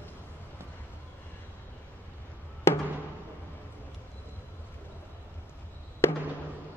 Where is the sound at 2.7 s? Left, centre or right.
Left.